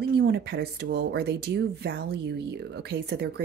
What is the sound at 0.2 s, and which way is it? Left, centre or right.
Speech, right.